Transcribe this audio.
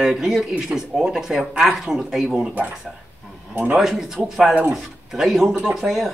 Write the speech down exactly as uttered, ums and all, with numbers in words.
Krieg ist das ungefähr achthundert Einwohner gewachsen. Mhm. Und dann ist wieder zurückgefallen auf dreihundert ungefähr.